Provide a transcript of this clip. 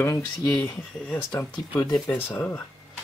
S'il reste un petit peu d'épaisseur.